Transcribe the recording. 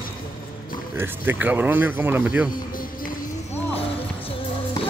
Este cabrón, mira cómo la metió.